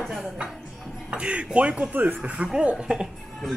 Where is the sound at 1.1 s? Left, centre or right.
Right.